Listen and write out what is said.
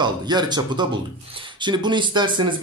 Kaldı. Yarıçapı da bulduk. Şimdi bunu isterseniz